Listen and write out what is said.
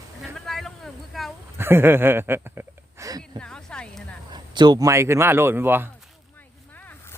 ให้มันไหลลงเงิมคือเก่า ดินหนาวใส่หั่นน่ะ จูบใหม่ขึ้นมาโลดแม่นบ่ จูบใหม่ขึ้นมา